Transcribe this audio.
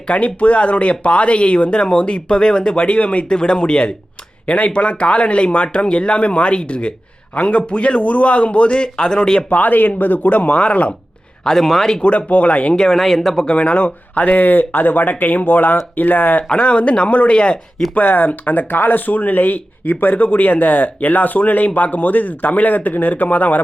கணிப்பு, அதனுடைய பாதையை வந்து நம்ம வந்து இப்போவே வந்து வடிவமைத்து விட முடியாது. ஏன்னா இப்போல்லாம் காலநிலை மாற்றம் எல்லாமே மாறிக்கிட்டு இருக்குது. அங்கே புயல் உருவாகும் போது அதனுடைய பாதை என்பது கூட மாறலாம். அது மாறி கூட போகலாம். எங்கே வேணால் எந்த பக்கம் வேணாலும் அது அது வடக்கையும் போகலாம். இல்லை ஆனால் வந்து நம்மளுடைய இப்போ அந்த கால சூழ்நிலை, இப்போ இருக்கக்கூடிய அந்த எல்லா சூழ்நிலையும் பார்க்கும்போது இது தமிழகத்துக்கு நெருக்கமாக தான் வர.